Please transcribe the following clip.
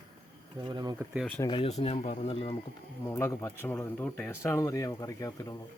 അതേപോലെ നമുക്ക് അത്യാവശ്യം കഴിഞ്ഞ ദിവസം ഞാൻ പറഞ്ഞല്ലോ, നമുക്ക് മുളക്, പച്ചമുളക് എന്തോ ടേസ്റ്റാണെന്ന് അറിയാമോ കറിക്കകത്തിടുമ്പോൾ.